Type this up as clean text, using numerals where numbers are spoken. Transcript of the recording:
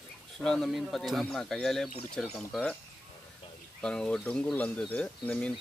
ஆக்சுவலாக அந்த மீன் பார்த்தீங்கன்னா நான் கையாலே பிடிச்சிருக்கேன். இப்போ பாருங்க, ஒரு டொங்குல் வந்தது இந்த மீன்.